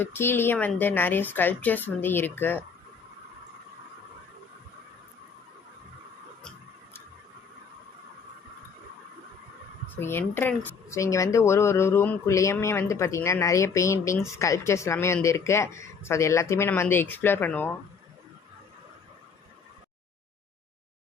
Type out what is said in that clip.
கீழேயே வந்து நிறைய ஸ்கல்ப்சர்ஸ் வந்து இருக்குது. So entrance. So இங்கே வந்து ஒரு ஒரு ரூம்குள்ளேயுமே வந்து பார்த்திங்கன்னா நிறைய பெயிண்டிங்ஸ், ஸ்கல்ப்சர்ஸ் எல்லாமே வந்து இருக்குது. ஸோ அது எல்லாத்தையுமே நம்ம வந்து எக்ஸ்ப்ளோர் பண்ணுவோம்.